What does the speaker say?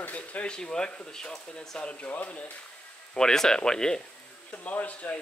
A bit too. She worked for the shop and then started driving it. What is it? What year? The Morris J.